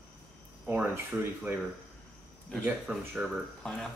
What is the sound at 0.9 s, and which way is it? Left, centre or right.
Speech, right.